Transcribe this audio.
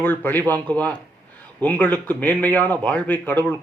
பழிவாங்குவார். உங்களுக்கு மேன்மையான வாழ்வை கடவுள்.